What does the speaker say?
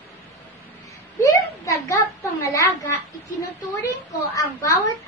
Bilang tagapangalaga, itinuturing ko ang bawat